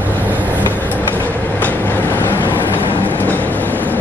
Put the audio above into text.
(no speech)